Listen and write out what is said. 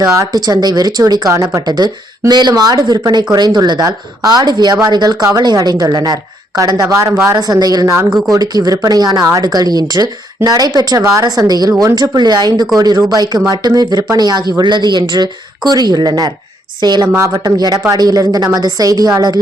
ஆட்டுச்சந்தை வெறிச்சோடி காணப்பட்டது. மேலும் ஆடு விற்பனை குறைந்துள்ளதால் ஆடு வியாபாரிகள் கவலை அடைந்துள்ளனர். கடந்த வாரம் வாரசந்தையில் 4 கோடிக்கு விற்பனையான ஆடுகள் இன்று நடைபெற்ற வாரசந்தையில் 1.5 கோடி ரூபாய்க்கு மட்டுமே விற்பனையாகி உள்ளது என்று கூறியுள்ளனர். சேலம் மாவட்டம் எடப்பாடியிலிருந்து நமது செய்தியாளர்.